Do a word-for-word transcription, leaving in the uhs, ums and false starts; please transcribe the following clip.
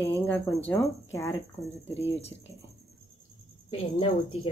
தேங்காய் கொஞ்சம், கேரட் கொஞ்சம் துருவி வச்சுருக்கேன். இப்போ எண்ணெய் ஊற்றிக்கிறேன்.